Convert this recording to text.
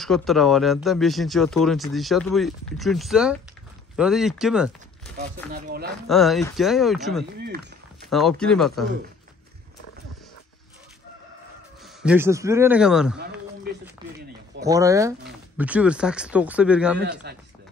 Kattaroq variantdan 5 yo 4 deyishyapti. Bu 3-chisi yo 2mi? Ha, 2 yo 3mi? 3. Ha, olib keling baqa. Nechta sut bergan ekan mana? Mana 15 ta sut bergan ekan. Qoraya buchi bir 8 9 ta berganmi? 8 ta.